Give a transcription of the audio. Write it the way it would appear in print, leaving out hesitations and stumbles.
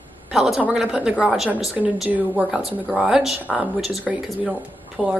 Peloton we're gonna put in the garage. I'm just gonna do workouts in the garage, which is great because we don't pull our